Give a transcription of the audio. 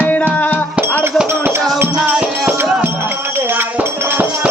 అయినా అరుచుకుంటా ఉన్నారే.